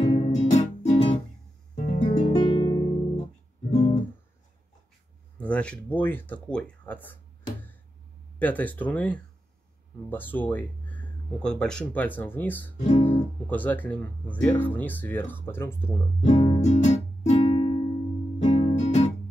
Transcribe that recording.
Значит, бой такой. От пятой струны басовой большим пальцем вниз, указательным вверх, вниз, вверх по трем струнам.